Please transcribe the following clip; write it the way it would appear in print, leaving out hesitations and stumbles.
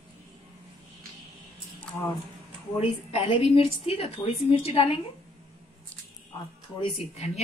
और थोड़ी पहले भी मिर्च थी तो थोड़ी सी मिर्च डालेंगे और थोड़ी सी धनिया।